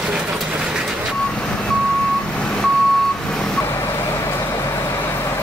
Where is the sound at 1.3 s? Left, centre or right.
Centre.